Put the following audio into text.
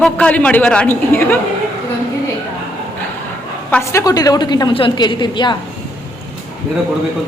ಖಾಲಿ ಮಾಡಿವ ರಾಣಿ. ಫಸ್ಟೇ ಕೊಟ್ಟಿದ್ರೆ ಊಟಕ್ಕಿಂತ ಮುಂಚೆ 1 ಕೆಜಿ ತಿಂತೀಯಾ? ಏನೋ ಕೊಡಬೇಕು.